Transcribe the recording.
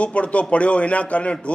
પડતો પડ્યો, એના કારણે.